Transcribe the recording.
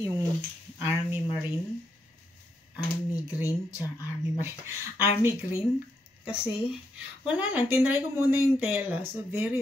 Yung Army Marine. Army Green. Char, Army Marine. Army Green. Kasi, wala lang. Tinry ko muna yung tela. So, very,